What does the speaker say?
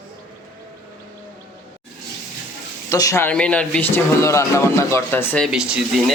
তো শারমিন আর বৃষ্টি হলো রান্না বান্না করতেছে বৃষ্টির দিনে।